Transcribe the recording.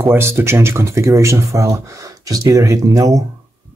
Request to change the configuration file, just either hit no.